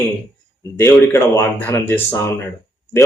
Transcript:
దేవుడు ఇక్కడ వాగ్దానం చేస్తా ఉన్నాడు.